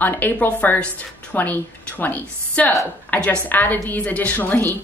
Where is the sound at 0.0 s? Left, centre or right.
Left.